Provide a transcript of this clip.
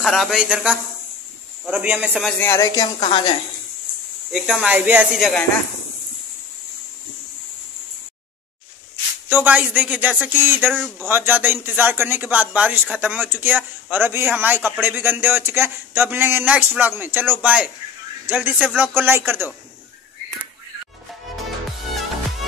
खराब है इधर का, और अभी हमें समझ नहीं आ रहा है कि हम कहाँ जाएं। एक तो हम आए भी ऐसी जगह है ना। तो गाइस देखिए, जैसे कि इधर बहुत ज़्यादा इंतज़ार करने के बाद बारिश ख़त्म हो चुकी है और अभी हमारे कपड़े भी गंदे हो चुके हैं। तो अब मिलेंगे नेक्स्ट व्लॉग में। चलो बाय, जल्दी से व्लॉग को लाइक कर दो।